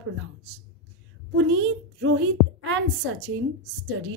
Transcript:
Pronouns. Puneet, Rohit and Sachin study.